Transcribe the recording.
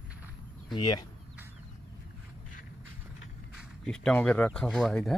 ये स्टंप वगैरह रखा हुआ है इधर।